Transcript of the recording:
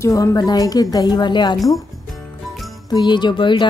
जो हम बनाएंगे दही वाले आलू। तो ये जो बॉइल्ड